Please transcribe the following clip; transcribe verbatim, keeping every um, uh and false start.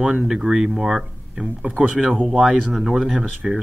One degree mark. And of course, we know Hawaii is in the northern hemisphere.